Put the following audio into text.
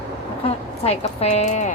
แล้วก็ใส่กาแฟ